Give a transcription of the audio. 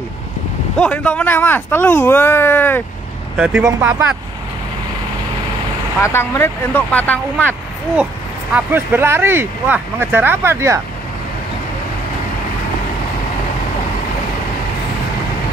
Wah, entuk meneh Mas, telu weh. Dadi wong papat. 4 menit untuk patang umat. Agus berlari. Wah, mengejar apa dia?